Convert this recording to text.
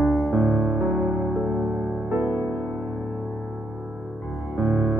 (no speech)